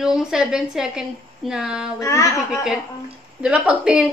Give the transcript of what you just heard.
Yung 7 second na hindi pipikit. Oo. Di ba pagtingin